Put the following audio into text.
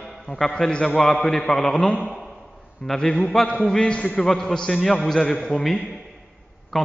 Donc après les avoir appelés par leur nom, n'avez-vous pas trouvé ce que votre Seigneur vous avait promis? Quand